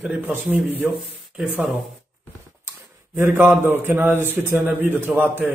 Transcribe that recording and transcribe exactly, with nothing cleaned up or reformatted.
Dei prossimi video che farò. Vi ricordo che nella descrizione del video trovate.